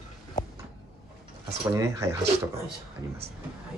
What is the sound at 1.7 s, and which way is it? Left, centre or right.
Speech, centre.